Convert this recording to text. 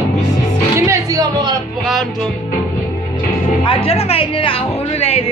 Ke metsi ka mo ga nthong. A jana ba enela haholo la.